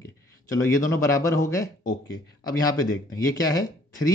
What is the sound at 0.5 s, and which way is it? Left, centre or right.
Speech, centre.